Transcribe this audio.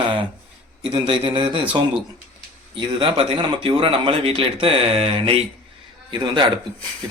இது என்னது சோம்பு. இதுதான் பார்த்தீங்கன்னா நம்ம பியூராக நம்மளே வீட்டில் எடுத்த நெய். இது வந்து அடுப்பு.